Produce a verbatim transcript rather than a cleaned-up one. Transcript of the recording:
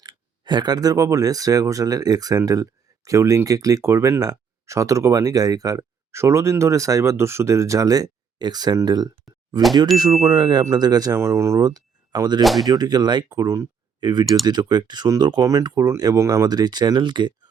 হ্যাকারদের কবলে শ্রেয়া ঘোষালের x handle, কেউ লিঙ্কে ক্লিক করবেন না, সতর্কবাণী গায়িকার। ষোলো দিন ধরে সাইবার দস্যুদের জালে এক্স হ্যান্ডেল। ভিডিওটি শুরু করার আগে আপনাদের কাছে আমার অনুরোধ, আমাদের এই ভিডিওটিকে লাইক করুন, এই ভিডিওটিতে একটি সুন্দর কমেন্ট করুন এবং আমাদের এই চ্যানেলকে।